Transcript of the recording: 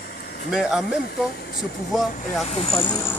Mais en même temps, ce pouvoir est accompagné.